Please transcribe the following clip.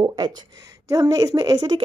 जब हमने इसमें एसिटिक